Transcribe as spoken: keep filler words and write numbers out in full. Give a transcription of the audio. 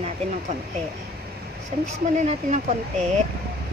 Natin ng konti. So, mix muna natin ng konti.